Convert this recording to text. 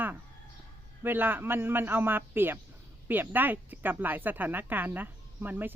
เวลามันเอามาเปรียบได้กับหลายสถานการณ์นะ มันไม่